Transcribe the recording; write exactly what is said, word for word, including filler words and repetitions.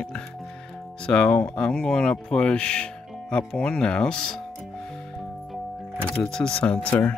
So I'm going to push up on this, because it's a sensor.